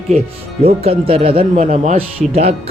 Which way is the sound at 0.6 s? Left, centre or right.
Right.